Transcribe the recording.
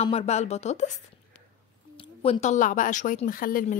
نحمر بقى البطاطس ونطلع بقى شوية مخلل من.